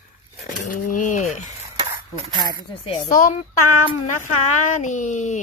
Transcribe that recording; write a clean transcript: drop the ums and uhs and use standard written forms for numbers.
นี่ ถูกทายที่เสีย ส้มตำนะคะ นี่